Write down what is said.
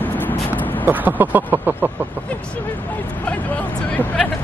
Actually, played quite well, to be fair.